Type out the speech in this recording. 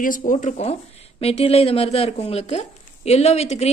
Videos போட்டிருக்கோம். Material இந்த மாதிரி தான் இருக்கும் உங்களுக்கு. Yellow with green.